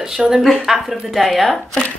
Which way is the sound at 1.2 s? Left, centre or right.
Centre.